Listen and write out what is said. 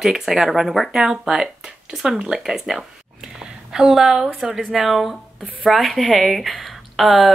Because I gotta run to work now, but just wanted to let you guys know. Hello, so it is now the Friday of